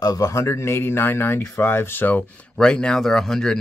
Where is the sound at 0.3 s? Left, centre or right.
Left.